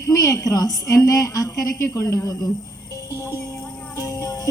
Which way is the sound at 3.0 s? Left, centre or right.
Left.